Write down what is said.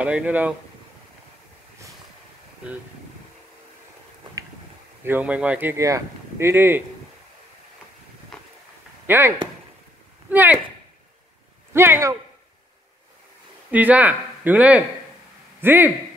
Ở đây nữa đâu. Ừ. Giường mày ngoài kia kìa. Đi đi. Nhanh. Nhanh. Nhanh không? Đi ra, đứng lên. Jim.